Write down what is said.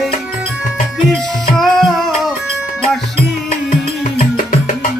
বিশ্ববাসী।